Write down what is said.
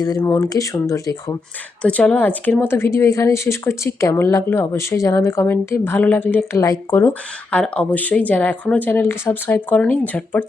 মনকে সুন্দর রেখো। তো চলো আজকের মতো ভিডিও এখানে শেষ করছি। কেমন লাগলো অবশ্যই জানাবে কমেন্টে, ভালো লাগলে একটা লাইক করো, আর অবশ্যই যারা এখনও চ্যানেলটা সাবস্ক্রাইব করোনি ঝটপট।